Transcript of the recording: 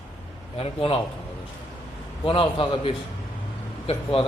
Yəni qonaq otağıdır. Qonaq otağı bir 40 kvadrat.